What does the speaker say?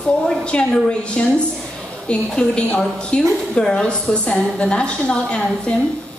Four generations, including our cute girls who sang the national anthem.